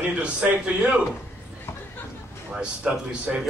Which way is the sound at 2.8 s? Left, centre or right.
Right.